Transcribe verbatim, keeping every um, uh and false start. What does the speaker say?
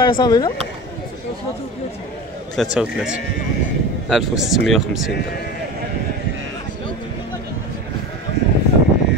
عصام هنا ثلاثة وثلاثين ألف وستمية وخمسين درهم.